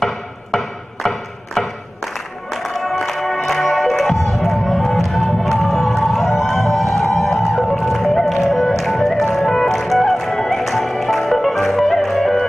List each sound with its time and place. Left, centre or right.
0.0 s music: centre